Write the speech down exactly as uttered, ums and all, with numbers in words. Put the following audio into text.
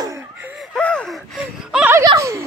Oh my god!